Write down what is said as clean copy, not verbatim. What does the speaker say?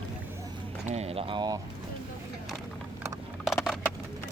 นี่เราเอา